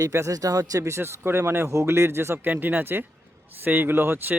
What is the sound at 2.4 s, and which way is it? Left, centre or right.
Speech, right.